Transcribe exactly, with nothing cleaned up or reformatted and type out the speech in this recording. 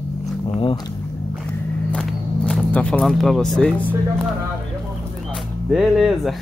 Ó. Tá falando pra vocês. Beleza.